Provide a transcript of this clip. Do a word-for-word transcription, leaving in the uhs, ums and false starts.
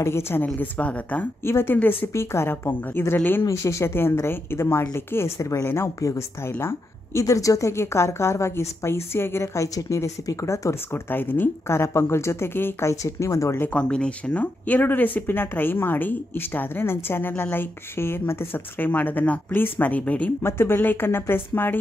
ಅಡಿಗೆ ಚಾನೆಲ್ಗೆ ಸ್ವಾಗತ. ಇವತ್ತಿನ ರೆಸಿಪಿ ಖಾರ ಪೊಂಗಲ್. ಇದರಲ್ಲಿ ಏನ್ ವಿಶೇಷತೆ ಅಂದ್ರೆ ಇದು ಮಾಡ್ಲಿಕ್ಕೆ ಹೆಸರುಬೇಳೆನ ಉಪಯೋಗಿಸ್ತಾ ಇಲ್ಲ. ಇದ್ರ ಜೊತೆಗೆ ಖಾರ ಖಾರವಾಗಿ ಸ್ಪೈಸಿ ಆಗಿರೋ ಕಾಯಿ ಚಟ್ನಿ ರೆಸಿಪಿ ಕೂಡ ತೋರಿಸ್ಕೊಡ್ತಾ ಇದ್ದೀನಿ. ಖಾರ ಪೊಂಗಲ್ ಜೊತೆಗೆ ಕಾಯಿ ಚಟ್ನಿ ಒಂದು ಒಳ್ಳೆ ಕಾಂಬಿನೇಷನ್. ಎರಡು ರೆಸಿಪಿನ ಟ್ರೈ ಮಾಡಿ. ಇಷ್ಟ ಆದ್ರೆ ನನ್ನ ಚಾನೆಲ್ನ ಲೈಕ್, ಶೇರ್ ಮತ್ತೆ ಸಬ್ಸ್ಕ್ರೈಬ್ ಮಾಡೋದನ್ನ ಪ್ಲೀಸ್ ಮರಿಬೇಡಿ ಮತ್ತು ಬೆಲ್ ಐಕನ್ನ ಪ್ರೆಸ್ ಮಾಡಿ.